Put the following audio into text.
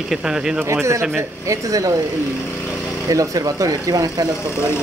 ¿Qué están haciendo con este cemento? Este es el observatorio, aquí van a estar los cocodrilos.